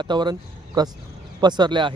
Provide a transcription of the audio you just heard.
वातावरण पसरले आहे.